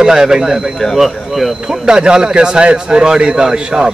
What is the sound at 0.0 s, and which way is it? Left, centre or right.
A man's voice, centre.